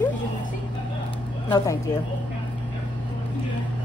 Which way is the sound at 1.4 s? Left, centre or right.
Centre.